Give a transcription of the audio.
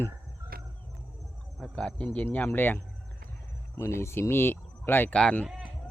อากาศเย็นๆ ยามแลง มื้อนี้สิมีรายการ